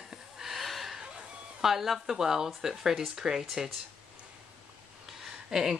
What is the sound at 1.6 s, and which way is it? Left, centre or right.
Speech, centre.